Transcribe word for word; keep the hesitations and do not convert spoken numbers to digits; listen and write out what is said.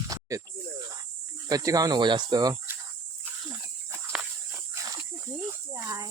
कच्ची खाऊ नको जास्त.